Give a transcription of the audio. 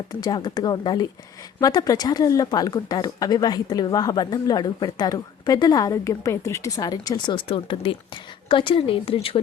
జాగ్రత్తగా ఉండాలి. మత ప్రచారాల్లో పాల్గొంటారు. అవివాహితులు వివాహ బంధంలో అడుగు పెడతారు. పెద్దల ఆరోగ్యంపై దృష్టి సారించాల్సి వస్తూ ఉంటుంది. ఖర్చులు నియంత్రించుకొని.